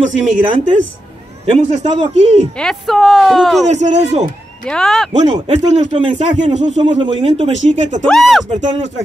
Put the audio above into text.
Los inmigrantes hemos estado aquí. ¡Eso! ¿Cómo puede ser eso? Bueno, este es nuestro mensaje. Nosotros somos el movimiento mexica y tratamos de despertar a nuestra